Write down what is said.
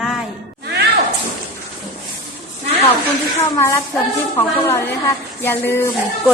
ได้ ขอบคุณที่เข้ามารับชมคลิปของพวกเราด้วยนะคะ อย่าลืม ก